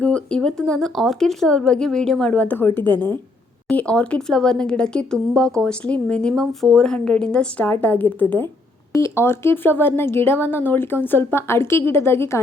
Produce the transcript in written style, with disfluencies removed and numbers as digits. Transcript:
ಇವತ್ತು ನಾನು orchid flower ಬಗ್ಗೆ ವಿಡಿಯೋ ಮಾಡುವಂತ ಹೊರಟಿದ್ದೇನೆ. ಈ ಆರ್ಕಿಡ್ ಫ್ಲವರ್ನ ಗಿಡಕ್ಕೆ ತುಂಬ ಕಾಸ್ಟ್ಲಿ, ಮಿನಿಮಮ್ 400 ಇಂದ ಸ್ಟಾರ್ಟ್ ಆಗಿರ್ತದೆ. ಈ ಆರ್ಕಿಡ್ ಫ್ಲವರ್ನ ಗಿಡವನ್ನು ನೋಡಲಿಕ್ಕೆ ಒಂದು ಸ್ವಲ್ಪ ಅಡಿಕೆ ಗಿಡದಾಗಿ.